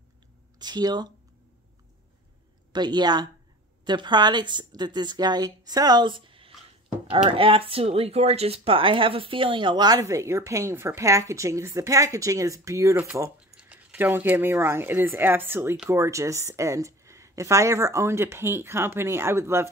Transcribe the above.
Teal. But yeah, the products that this guy sells are absolutely gorgeous, but I have a feeling a lot of it you're paying for packaging, because the packaging is beautiful. Don't get me wrong. It is absolutely gorgeous. And if I ever owned a paint company, I would love